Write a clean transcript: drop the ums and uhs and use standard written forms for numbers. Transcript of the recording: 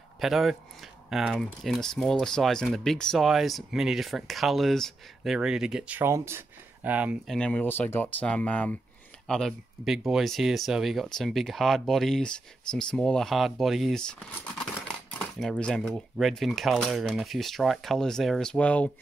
Peto, in the smaller size and the big size, many different colors. They're ready to get chomped. And then we also got some other big boys here. So we got some big hard bodies, some smaller hard bodies, you know, resemble redfin color, and a few stripe colors there as well.